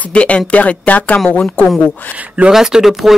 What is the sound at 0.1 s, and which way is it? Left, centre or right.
Speech, left.